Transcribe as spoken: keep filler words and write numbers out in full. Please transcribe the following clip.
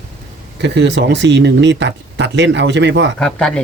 ก็คือสองสี่หนึ่งนี่ตัดตัดเล่นเอาใช่ไหมพ่อ ครับตัด